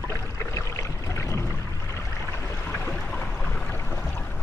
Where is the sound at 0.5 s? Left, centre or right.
Left.